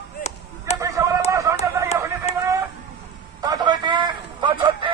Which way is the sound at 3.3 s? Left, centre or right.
Centre.